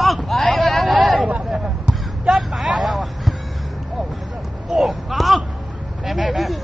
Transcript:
Chết mẹ. Em.